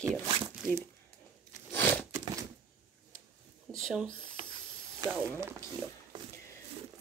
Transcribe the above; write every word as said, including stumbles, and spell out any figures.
Aqui, ó. Deixa um salmo aqui, ó.